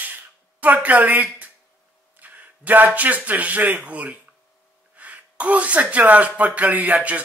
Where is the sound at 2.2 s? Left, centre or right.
Right.